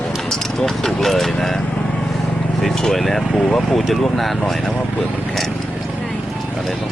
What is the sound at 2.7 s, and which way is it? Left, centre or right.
Vehicle, centre.